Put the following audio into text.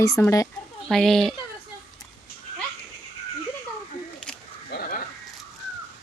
നമ്മുടെ പഴയ.